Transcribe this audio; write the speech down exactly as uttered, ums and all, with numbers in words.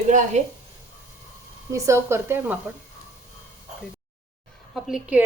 वेगळं आहे. मी सर्व करते मग आपण आपली केळ.